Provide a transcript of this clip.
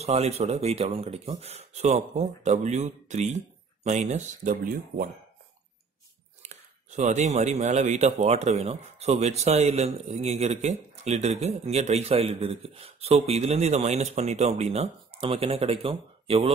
சாலிட்ஸோட wait எவ்வளோன்னு கிடைக்கும். So அப்போது W3 minus W1. So அதே மாதிரி மேலே weight of water வேணும். So wet soil இங்கே இருக்குது, லிட் இருக்குது, இங்கே try soil lid இருக்குது. ஸோ இப்போ இதுலேருந்து இதை மைனஸ் பண்ணிட்டோம் அப்படின்னா நமக்கு என்ன கிடைக்கும்? எவ்வளோ?